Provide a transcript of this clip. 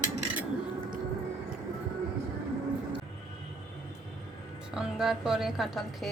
সন্ধ্যার পরে কাঁঠাল খেয়ে।